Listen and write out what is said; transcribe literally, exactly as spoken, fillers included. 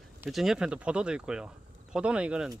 이쪽 옆에는 또 포도도 있고요. 포도는 이거는